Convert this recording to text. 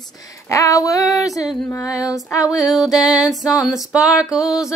Hours and miles, I will dance on the sparkles.